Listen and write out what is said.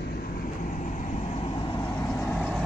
(no speech)